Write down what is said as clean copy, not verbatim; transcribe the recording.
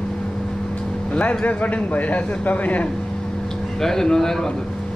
Live recording भइरहेछ, तपाईँ यहाँ। नजाएर भन्छ।